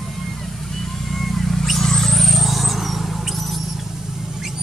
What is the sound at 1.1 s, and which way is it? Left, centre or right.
Vehicle, centre.